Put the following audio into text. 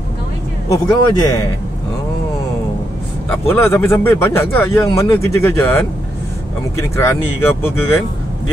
Pegawai je. Oh, pegawai je. Oh. Tak apalah, sambil-sambil banyak ke yang mana kerja kerajaan, mungkin kerani ke apa ke kan.